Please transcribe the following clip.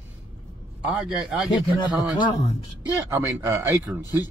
I get picking up pecans. Yeah, I mean acorns.